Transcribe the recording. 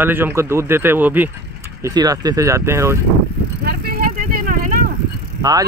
वाले जो हमको दूध देते हैं वो भी इसी रास्ते से जाते हैं रोज। घर पे है, दे देना है ना। आज।